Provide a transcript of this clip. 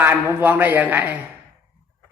าลผมฟ้องได้ยังไง